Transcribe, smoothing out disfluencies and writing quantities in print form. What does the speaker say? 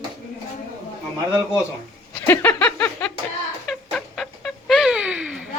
మా మరదల కోసం.